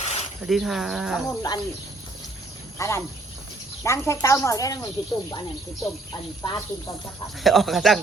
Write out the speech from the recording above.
สวัสดีค่ะ น้ำมันอันนั้น ดังใช้เตาหน่อยได้น้ำมันสิต้มอันนั้นสิต้มอันปลากินก่อนสัก ออกกำลัง